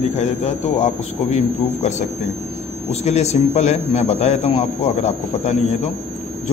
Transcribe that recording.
दिखाई देता है, तो आप उसको भी इम्प्रूव कर सकते हैं। उसके लिए सिंपल है, मैं बता देता हूँ आपको, अगर आपको पता नहीं है तो। जो।